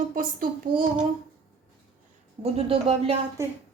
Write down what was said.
Поступово буду додавати.